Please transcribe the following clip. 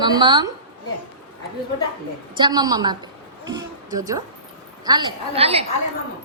મમ્મમ. લે, આ પીસ બેટા, લે. જા, મમ્મમ આપે, જોજો. આલે આલે. આલે મામા.